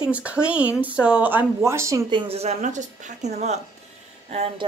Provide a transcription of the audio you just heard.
Things clean, so I'm washing things as I'm not just packing them up. And